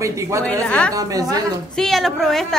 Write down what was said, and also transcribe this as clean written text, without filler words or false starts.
24 horas ya estaban venciendo. Sí, ya lo probé, está.